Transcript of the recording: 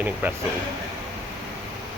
180